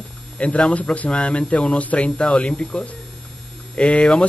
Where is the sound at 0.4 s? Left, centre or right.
Left.